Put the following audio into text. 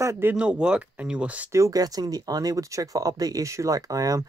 That did not work and you are still getting the unable to check for update issue like I am,